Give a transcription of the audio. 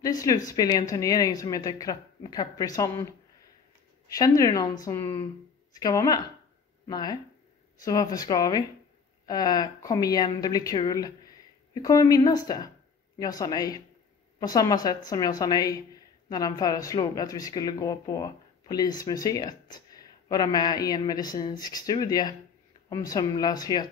Det är slutspel i en turnering som heter Capri-Sun. Känner du någon som ska vara med? Nej. Så varför ska vi? Kom igen, det blir kul. Vi kommer minnas det. Jag sa nej. På samma sätt som jag sa nej när han föreslog att vi skulle gå på Polismuseet. Vara med i en medicinsk studie om sömnlöshet.